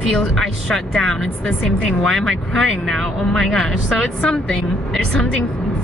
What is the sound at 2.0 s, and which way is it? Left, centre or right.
Speech, centre.